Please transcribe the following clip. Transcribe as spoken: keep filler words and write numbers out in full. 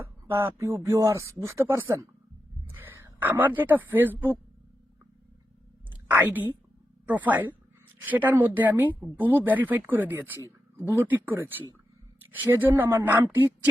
বা প্রিয় ভিউয়ার্স, বুঝতে পারছেন? আমার যেটা ফেসবুক আইডি প্রোফাইল, সেটার মধ্যে আমি ব্লু ভেরিফাইড করে দিয়েছি, ব্লু টিক করেছি, সেজন্য আমার নামটি।